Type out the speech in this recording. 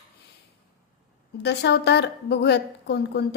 दशावतार बघूयात कोणकोणते.